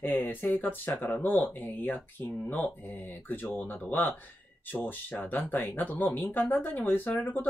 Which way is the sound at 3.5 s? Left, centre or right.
Left.